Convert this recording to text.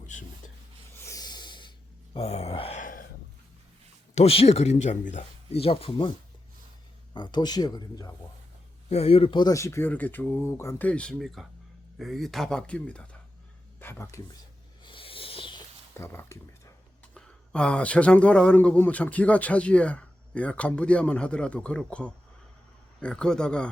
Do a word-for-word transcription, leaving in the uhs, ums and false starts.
있습니다. 아, 도시의 그림자입니다. 이 작품은 아, 도시의 그림자고, 예, 여기 보다시피 이렇게 쭉 안 되어 있습니까? 예, 이게 다 바뀝니다. 다, 다 바뀝니다. 다 바뀝니다. 아, 세상 돌아가는 거 보면 참 기가 차지에, 예, 캄보디아만 하더라도 그렇고, 예, 그러다가.